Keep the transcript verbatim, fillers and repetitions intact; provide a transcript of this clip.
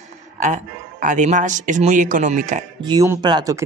Además, es muy económica y un plato que.